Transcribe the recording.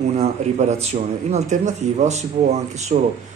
Una riparazione. In alternativa si può anche solo